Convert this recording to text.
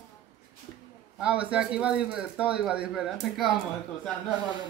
Ah, o sea que iba todo iba diferente. ¿Cómo? O sea, no es solo.